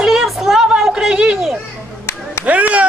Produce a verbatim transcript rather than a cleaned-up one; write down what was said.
Слів слава Україні!